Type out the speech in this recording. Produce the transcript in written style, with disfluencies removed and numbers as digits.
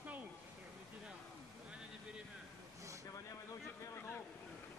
Лево, левый, лучик, левый, ну.